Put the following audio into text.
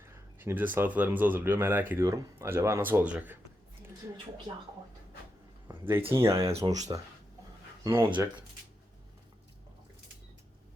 Şimdi bize salatalarımızı hazırlıyor. Merak ediyorum. Acaba nasıl olacak? Seninkine çok yağ koydum. Zeytinyağı yani sonuçta. Ne olacak?